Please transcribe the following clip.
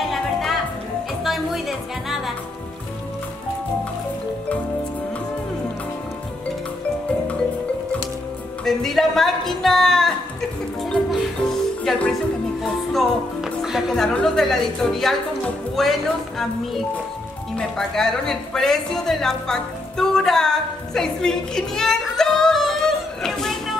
La verdad, estoy muy desganada. ¡Vendí la máquina! Y al precio que me costó, se la quedaron los de la editorial como buenos amigos. Y me pagaron el precio de la factura, 6,500. ¡Qué bueno!